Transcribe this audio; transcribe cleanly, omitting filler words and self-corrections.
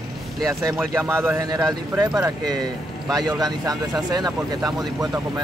Le hacemos el llamado al general Dipré para que vaya organizando esa cena porque estamos dispuestos a comer.